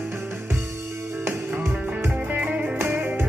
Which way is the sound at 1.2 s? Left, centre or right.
Right.